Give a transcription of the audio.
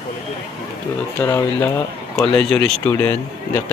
তো তারা হইলা কলেজের স্টুডেন্ট। দেখতে।